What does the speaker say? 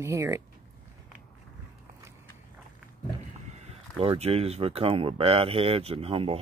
Hear it. Lord Jesus, we come with bowed heads and humble